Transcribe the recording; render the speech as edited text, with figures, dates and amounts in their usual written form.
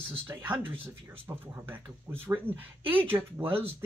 Day, hundreds of years before Habakkuk was written, Egypt was